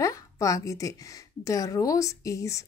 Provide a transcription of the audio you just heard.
ವಾಗಿದೆ. The rose is.